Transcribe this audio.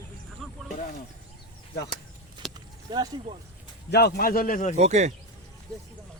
যাও যাও, মাছ ধরলে। ওকে।